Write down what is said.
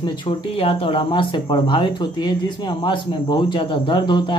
इसमें छोटी आंत और आमाशय प्रभावित होती है, जिसमें आमाशय में बहुत ज़्यादा दर्द होता।